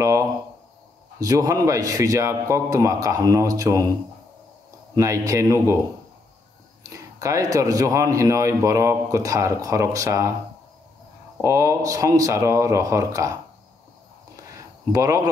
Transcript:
Johon bai swijak koktwma kahamno chwng naikhe nugo. Kaitor Johon hinoi borok kwthar khoroksa o swngcharo rohorkha. Borok.